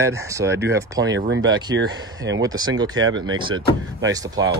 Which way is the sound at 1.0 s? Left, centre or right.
Right.